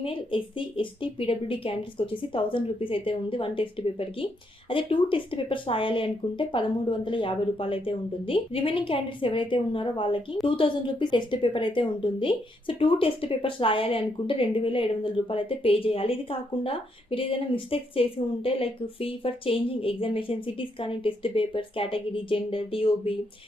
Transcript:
Female, SC, ST, PWD క్యాండిడేట్స్కి వచ్చేసి 1000 rupees అయితే ఉంది వన్ టెస్ట్ పేపర్కి. అదే two test papers రాయాలి అనుకుంటే 1350 రూపాయలు అయితే ఉంటుంది. రిమైనింగ్ క్యాండిడేట్స్ ఎవరైతే ఉన్నారో వాళ్ళకి 2000 rupees test paper అయితే ఉంటుంది. So two test papers రాయాలి అనుకుంటే 2700 రూపాయలు అయితే పే చేయాలి. ఇది కాకుండా మీరు ఏదైనా మిస్టేక్స్ చేసి ఉంటే, like fee for changing examination cities కానీ, test papers, category, gender, DOB.